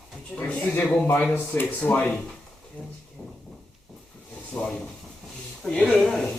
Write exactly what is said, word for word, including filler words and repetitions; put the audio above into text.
x제곱 마이너스 xy xy. 얘를.